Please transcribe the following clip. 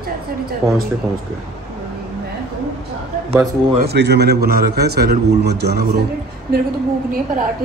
पहुंचते पहुंचते। बस वो है फ्रिज में मैंने बना रखा है सैलड, भूल मत जाना ब्रो। मेरे को तो भूख नहीं है, पराठे।